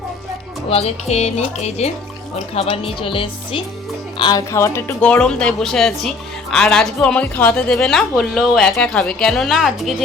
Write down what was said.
ও আগে খেয়ে নিক। এই যে ওর খাবার নিয়ে চলে এসেছি। আর খাবারটা একটু গরম, তাই বসে আছি। আর আজকেও আমাকে খাওয়াতে দেবে না, বললো ও একা খাবে, কেননা আজকে।